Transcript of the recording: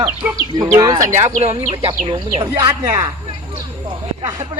บิวสัญญากูเลยว่ามีบ่จับกูลงมั้ยเนี่ย พี่อาร์ตเนี่ย อาร์ต